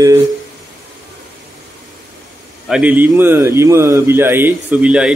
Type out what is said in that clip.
Ada lima bilik air. So bilik air.